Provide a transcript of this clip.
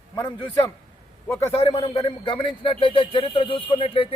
మనం చూసాం. ఒకసారి మనం గమనించినట్లయితే, చరిత్ర చూసుకున్నట్లయితే.